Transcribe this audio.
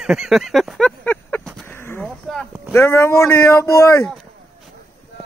Them your money, boy.